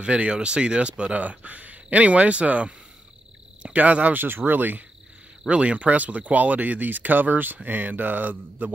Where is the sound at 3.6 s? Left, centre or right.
Right.